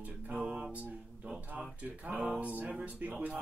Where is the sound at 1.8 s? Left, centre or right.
Right.